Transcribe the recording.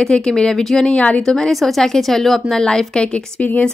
थे कि मेरा वीडियो नहीं आ रही, तो मैंने सोचा कि चलो अपना लाइफ का एक एक्सपीरियंस।